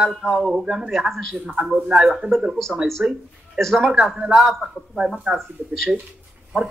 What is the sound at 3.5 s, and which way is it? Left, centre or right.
A man's voice, centre.